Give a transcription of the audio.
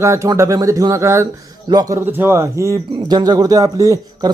किंवा डब्यामध्ये ठेवू नका, लॉकरमध्ये ठेवा. ही जनजागृती आपली कारण.